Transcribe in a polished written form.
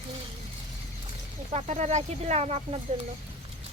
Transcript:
এই পাতাটা রাখিয়ে দিলাম আপনার জন্য।